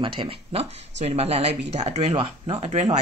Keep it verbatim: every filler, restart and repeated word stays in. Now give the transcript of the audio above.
မှာထည့်မယ်နော်။ဆိုရင်ဒီမှာလှန်လိုက်ပြီဒါအတွင်းလွှာနော်အတွင်းလွှာ။